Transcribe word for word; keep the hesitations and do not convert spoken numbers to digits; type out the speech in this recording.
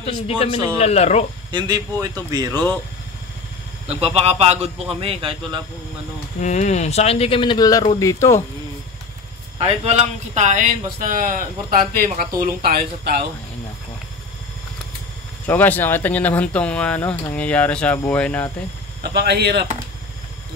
Hindi kami naglalaro. Hindi po ito biro. Nagpapakapagod po kami kahit wala pong ano. Hmm, sa akin hindi kami naglalaro dito. Mm. Kahit walang kitain, basta importante makatulong tayo sa tao. Ay, nako. So guys, nakita nyo naman tong ano, nangyayari sa buhay natin. Napakahirap.